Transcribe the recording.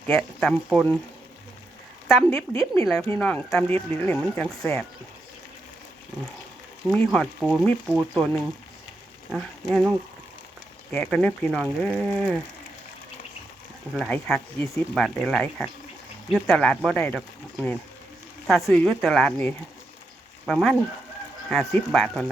แกะตำป่น ตำดิบๆ นี่แหละพี่น้อง ตำดิบๆ เลยมันจั่งแซ่บ มีฮอดปู มีปูตัวหนึ่ง อ่ะ เนี่ยน้องแกะกันเด้อพี่น้องเด้อ หลายคัก 20 บาทได้หลายคัก อยู่ตลาดบ่ได้ดอกนี่ ถ้าซื้ออยู่ตลาดนี่ ประมาณ 50 บาทเท่านั้น